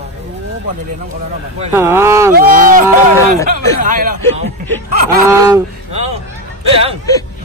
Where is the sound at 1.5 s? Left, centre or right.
Centre.